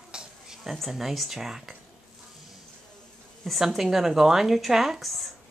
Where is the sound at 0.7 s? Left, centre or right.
Centre.